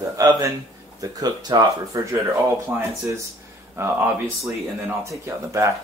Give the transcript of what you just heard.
The oven, the cooktop, refrigerator, all appliances, obviously, and then I'll take you out in the back.